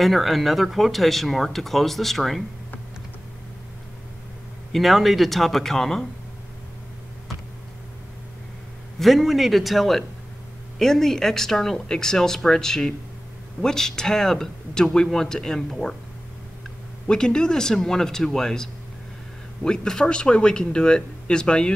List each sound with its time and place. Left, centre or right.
0.0 s speech: centre
4.7 s speech: centre
9.0 s speech: centre
17.1 s speech: centre